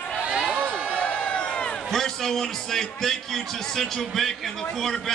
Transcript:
First, I want to say thank you to Central Bank and the quarterback.